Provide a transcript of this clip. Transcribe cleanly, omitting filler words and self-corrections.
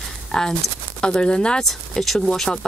And other than that, it should wash out by